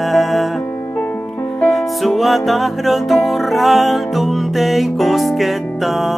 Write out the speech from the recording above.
Sua tahdon turhaan tuntein koskettaa.